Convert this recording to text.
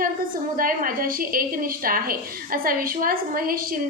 समुदाय माझ्याशी एकनिष्ठ आहे, असा विश्वास महेश शिंदे.